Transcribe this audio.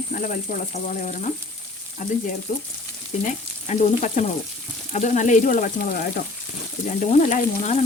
നല്ല വലിപ്പമുള്ള സവാള ഒരെണ്ണം അതും ചേർത്തു. പിന്നെ 2-3 പച്ചമുളകും, അത് നല്ല എരിവുള്ള പച്ചമുളകാണ് കേട്ടോ. 2-3 അല്ല, 3-4.